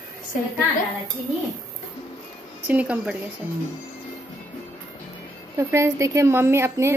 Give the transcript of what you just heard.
कहाँ डाला चीनी? चीनी कम पड़ गया शायद। तो फ्रेंड्स देखिए मम्मी अपने।